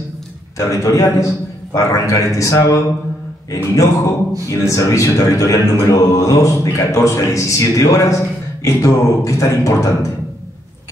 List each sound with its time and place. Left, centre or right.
0.6 s speech: left